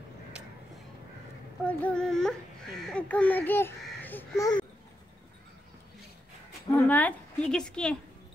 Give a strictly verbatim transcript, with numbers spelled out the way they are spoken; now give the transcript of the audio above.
और मम्मा को मुझे मोहम्मद, ये किसकी है?